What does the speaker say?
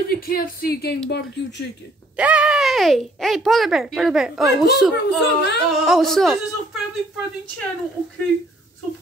The KFC gang barbecue chicken. Hey! Hey, polar bear! Polar bear. Oh, what's up? What's up, man? Oh, what's up? This is a family-friendly channel, okay? So.